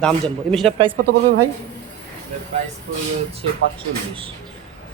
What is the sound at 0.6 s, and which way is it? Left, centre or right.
Speech, centre.